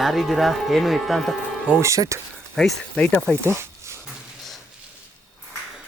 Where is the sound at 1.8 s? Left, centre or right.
Right.